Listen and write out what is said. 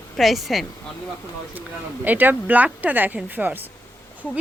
Price same. Only মাত্র 999। এটা ব্ল্যাকটা দেখেন ফার্স্ট, খুবই।